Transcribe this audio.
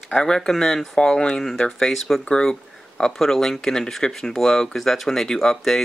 I recommend following their Facebook group. I'll put a link in the description below because that's when they do updates.